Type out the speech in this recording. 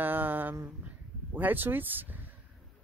Hoe heet zoiets?